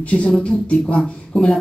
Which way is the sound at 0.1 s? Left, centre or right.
Left.